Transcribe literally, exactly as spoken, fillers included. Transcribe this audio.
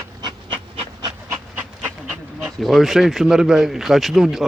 Ya Hüseyin şunları ben kaçırdım.